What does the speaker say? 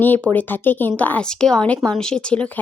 নিয়ে পড়ে থাকে, কিন্তু আজকে অনেক মানুষই ছিল।